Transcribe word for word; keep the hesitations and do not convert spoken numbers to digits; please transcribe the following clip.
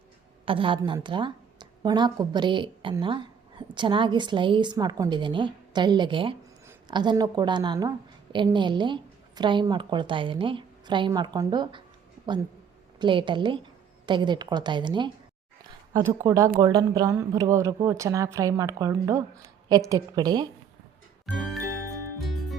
ಅದಾದ ನಂತರ ಒಣ ಕೊಬ್ಬರಿಯನ್ನು ಚೆನ್ನಾಗಿ ಸ್ಲೈಸ್ ಮಾಡ್ಕೊಂಡಿದ್ದೀನಿ ತೆಳ್ಳಗೆ. ಅದನ್ನು ಕೂಡ ನಾನು ಎಣ್ಣೆಯಲ್ಲಿ ಫ್ರೈ ಮಾಡ್ಕೊಳ್ತಾ ಇದ್ದೀನಿ. ಫ್ರೈ ಮಾಡಿಕೊಂಡು ಒಂದು ಪ್ಲೇಟಲ್ಲಿ ತೆಗೆದಿಟ್ಕೊಳ್ತಾ ಇದ್ದೀನಿ. ಅದು ಕೂಡ ಗೋಲ್ಡನ್ ಬ್ರೌನ್ ಬರುವವರೆಗೂ ಚೆನ್ನಾಗಿ ಫ್ರೈ ಮಾಡಿಕೊಂಡು ಎತ್ತಿಟ್ಬಿಡಿ.